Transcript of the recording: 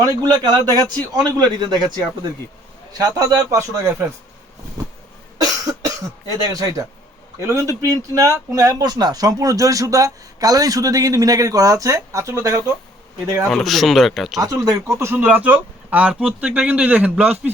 অনেকগুলো কালার দেখাচ্ছি, অনেকগুলো ডিজাইন দেখাচ্ছি আপনাদেরকে 7500 টাকায় ফ্রেন্ডস। এই দেখেন শাড়িটা, এগুলো কিন্তু প্রিন্ট না, কোনো এমবোস না, সম্পূর্ণ জরি সুতা, কালারিং সুতা দিয়ে কিন্তু মিনাকারি করা আছে। আঁচলটা দেখাও তো, এই দেখেন আঁচল। অনেক সুন্দর একটা আঁচল। আঁচল দেখেন কত সুন্দর আঁচল। আর প্রত্যেকটা কিন্তু এই দেখেন ব্লাউজ পিস।